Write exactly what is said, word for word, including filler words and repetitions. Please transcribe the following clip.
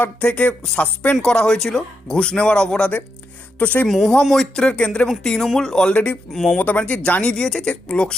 থেকে সাসপেন্ড করা হয়েছিল ঘুষ নেওয়ার অপরাধে। তো সেই মহুয়া মৈত্রের কেন্দ্রে এবং তৃণমূল অলরেডি মমতা ব্যানার্জি জানিয়ে দিয়েছে যে লোকসভা।